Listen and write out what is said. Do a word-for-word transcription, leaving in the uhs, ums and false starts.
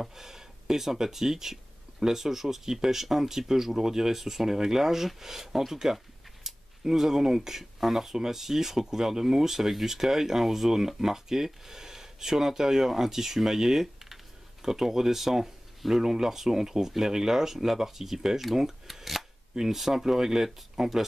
Est sympathique. La seule chose qui pêche un petit peu, je vous le redirai, ce sont les réglages. En tout cas, nous avons donc un arceau massif recouvert de mousse avec du sky, un ozone marqué. Sur l'intérieur, un tissu maillé. Quand on redescend le long de l'arceau, on trouve les réglages, la partie qui pêche, donc une simple réglette en plastique.